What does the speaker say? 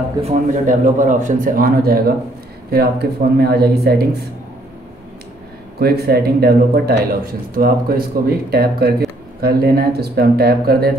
आपके फ़ोन में जो डेवलपर ऑप्शन से ऑन हो जाएगा। फिर आपके फ़ोन में आ जाएगी settings, quick setting, developer tile options. तो आपको इसको भी टैप करके कर लेना है। तो इस पर हम टैप कर देते।